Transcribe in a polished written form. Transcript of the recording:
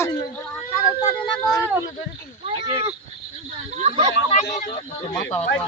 মাথা।